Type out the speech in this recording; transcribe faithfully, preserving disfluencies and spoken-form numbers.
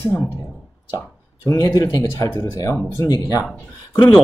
형태예요. 자, 정리해 드릴 테니까 잘 들으세요. 무슨 얘기냐? 그럼 이제.